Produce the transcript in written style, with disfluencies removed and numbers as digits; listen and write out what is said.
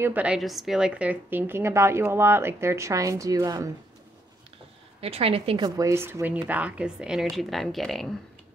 But I just feel like they're thinking about you a lot. Like they're trying to think of ways to win you back is the energy that I'm getting.